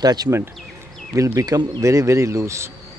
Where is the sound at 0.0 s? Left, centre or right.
Right.